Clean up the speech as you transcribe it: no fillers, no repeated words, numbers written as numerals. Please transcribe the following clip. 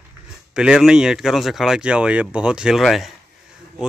Player नहीं है, इटकरों से खड़ा किया हुआ है, ये बहुत हिल रहा है। वो।